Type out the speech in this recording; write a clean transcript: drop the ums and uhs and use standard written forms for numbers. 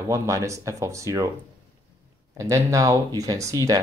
1 minus f of 0. And then now you can see that